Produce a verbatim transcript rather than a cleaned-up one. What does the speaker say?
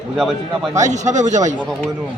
বুঝা পাইছি না পাইছি? পাইছি, সবে বুঝা পাইছি। কত কইনু?